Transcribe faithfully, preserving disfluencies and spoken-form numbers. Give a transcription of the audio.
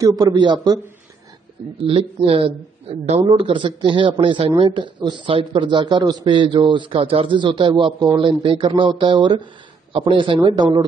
के ऊपर भी आप लिख डाउनलोड कर सकते हैं अपने असाइनमेंट। उस साइट पर जाकर उस पर जो उसका चार्जेस होता है वो आपको ऑनलाइन पे करना होता है और अपने असाइनमेंट डाउनलोड।